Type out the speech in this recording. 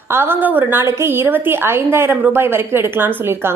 அவங்க ஒரு நாளைக்கு 25,000 ரூபாய் வரைக்கும் எடுக்கலாம்னு சொல்லியிருக்காங்க.